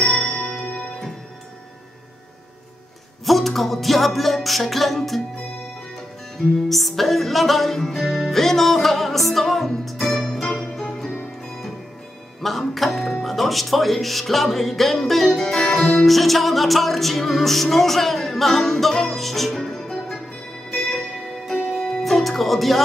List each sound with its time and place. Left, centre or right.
0.2 s music: centre
3.3 s music: centre
6.3 s music: centre
12.4 s speech: centre
21.6 s music: centre